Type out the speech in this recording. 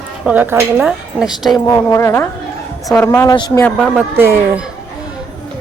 ಹೋಗೋಕ್ಕಾಗಿಲ್ಲ. Next time ನೋಡೋಣ. So Varamahalakshmi ಹಬ್ಬ ಮತ್ತು.